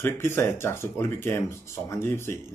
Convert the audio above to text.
คลิปพิเศษจากศึกโอลิมปิกเกมส์ 2024